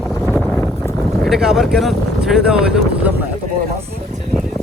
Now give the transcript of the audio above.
এটাকে আবার কেন ছেড়ে দেওয়া হইলো বুঝলাম না, এত বড় মাছ।